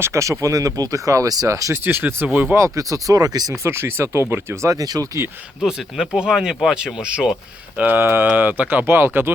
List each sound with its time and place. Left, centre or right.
0.0 s speech: right
1.7 s speech: right
2.6 s speech: right
3.6 s speech: right
4.7 s speech: right
6.1 s speech: centre
7.8 s speech: right